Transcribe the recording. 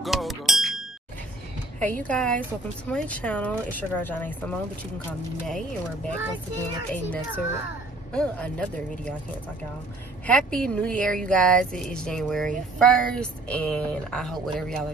Go, go. Hey you guys, welcome to my channel. It's your girl Johnay Simone, but you can call me Nay, and we're back once again with another video. I can't talk, y'all. Happy New Year, you guys. It is January 1st, and I hope whatever y'all are